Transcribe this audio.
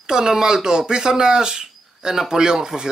Το normal το πίθωνας, ένα πολύ όμορφο.